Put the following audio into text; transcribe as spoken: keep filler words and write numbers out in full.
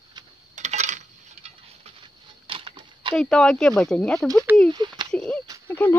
Cây to kia bảo chả nhẽ thì vứt đi chứ sĩ. Cái